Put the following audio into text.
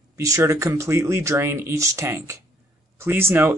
Be sure to completely drain each tank. Please note